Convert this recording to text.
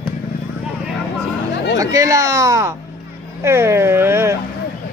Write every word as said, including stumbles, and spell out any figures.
Saquela. Eh.